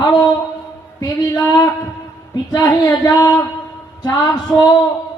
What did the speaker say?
23,85,400.